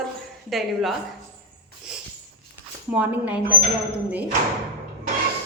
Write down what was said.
Daily vlog. Morning 9:30 అవుతుంది.